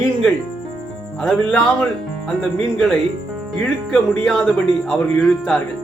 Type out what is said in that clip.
மீன்கள் அளவில்லாமல் அந்த மீன்களை இழுக்க முடியாதபடி அவர்கள் இழுத்தார்கள்.